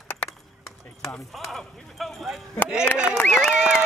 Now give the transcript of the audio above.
Hey, Tommy. Yeah.